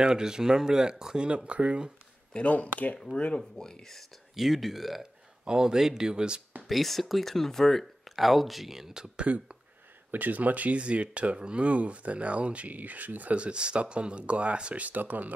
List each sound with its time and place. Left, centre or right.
0.0 s speech: centre
1.2 s speech: right
2.3 s speech: left
3.3 s speech: centre
4.4 s speech: centre
5.4 s speech: centre
6.7 s speech: centre
9.2 s speech: right
10.1 s speech: right
10.8 s speech: right
13.4 s speech: right
14.9 s speech: right